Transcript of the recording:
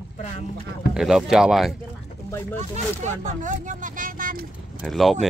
5 ហើយលបចប់ហើយ 86000បង ខ្ញុំមកដែរបាន ហើយលបនេះ។